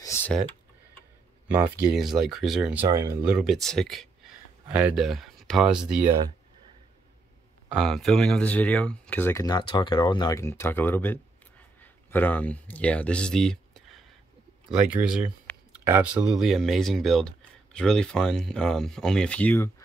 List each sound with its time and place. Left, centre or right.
0.0 s typing: centre
1.9 s speech: centre
2.8 s speech: centre
7.7 s speech: centre